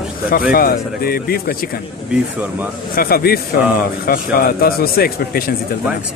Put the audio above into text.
ښه، د بیف کا چکن؟ بیف شورما. ښه، بیف شورما. ښه، تاسو څه ایکسپیکټیشنز دي دلته؟